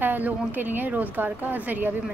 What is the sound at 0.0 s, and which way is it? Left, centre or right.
A woman's voice, right.